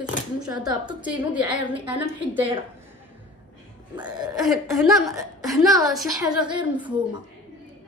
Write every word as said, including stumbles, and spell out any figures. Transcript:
كنشوف المشاهدة هبطت تينوض يعايرني أنا محيت دايرة. هنا هنا شي حاجة غير مفهومه.